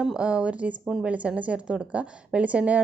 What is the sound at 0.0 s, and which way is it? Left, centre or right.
A woman's voice, centre.